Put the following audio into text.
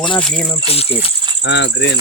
Poona green ಅಂತ ತೆಗಿತೀವಿ. Green.